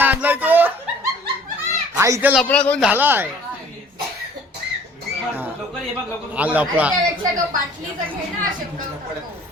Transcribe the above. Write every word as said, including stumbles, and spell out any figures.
आणलाय तो. हा इथे लपडा कोण झालाय? हा लपडा. त्यापेक्षा तो बाटलीचा घे ना, शेवटं.